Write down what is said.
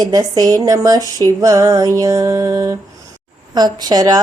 दसे नमः शिवाय।